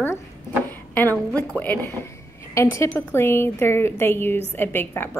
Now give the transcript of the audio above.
And a liquid. And typically they use a big fat brush.